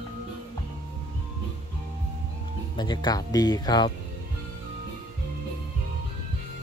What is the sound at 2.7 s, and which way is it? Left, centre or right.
Speech, centre.